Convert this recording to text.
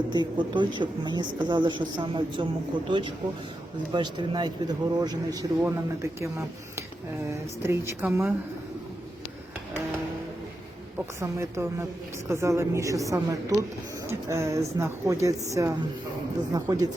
Той куточок, мені сказали, що саме в цьому куточку, ось бачите, він навіть відгорожений червоними такими стрічками оксамитовими. Сказали мені, що саме тут знаходяться.